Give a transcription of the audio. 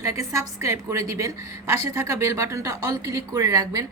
Subscribe করে দিবেন, পাশে থাকা বেল বাটনটা অল ক্লিক করে রাখবেন।